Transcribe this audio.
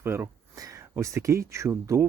Сферу. Ось такий чудовий.